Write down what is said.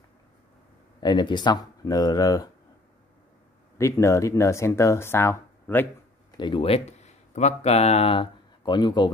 Đây là phía sau, NR Ritner Center Sound Rec đầy đủ hết. Các bác có nhu cầu.